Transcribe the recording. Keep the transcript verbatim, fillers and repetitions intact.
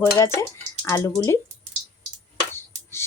হয়ে গেছে আলুগুলি।